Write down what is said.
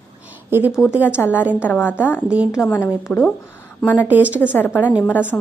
ఇది పూర్తిగా చల్లారిన తర్వాత దీంట్లో మనం ఇప్పుడు మన టేస్ట్కి సరిపడా నిమ్మరసం.